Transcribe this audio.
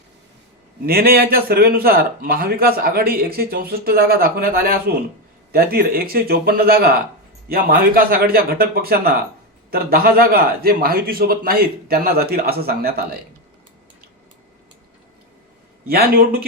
नेने यांच्या सर्वेनुसार महाविकास आघाडी 164 जागा दाखवण्यात आल्या असून त्यातील 154 जागा या महाविकास आघाडीच्या घटक पक्षांना तर 10 जागा जे महायुतीसोबत नाहीत त्यांना जातील असं सांगण्यात आलंय. या निवडणुकी.